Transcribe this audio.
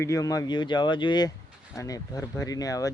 વિડીયોમાં વ્યૂઝ આવવા જોઈએ અને ભરભરીને આવવા.